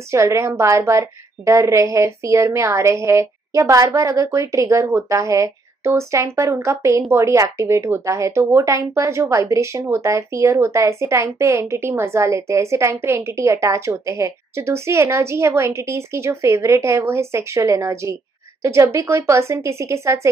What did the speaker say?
चल रहे हैं, हम बार बार डर रहे हैं, फियर में आ रहे हैं, या बार बार अगर कोई ट्रिगर होता है तो उस टाइम पर उनका pen body activate होता है। तो वो टाइम पर जो वाइब्रेशन होता है, फियर होता है, ऐसे टाइम पे एंटिटी मजा लेते हैं, ऐसे टाइम पे एंटिटी अटैच होते हैं। जो दूसरी एनर्जी है वो एंटिटीज की जो फेवरेट है वो है सेक्सुअल एनर्जी। तो जब भी कोई पर्सन किसी के साथ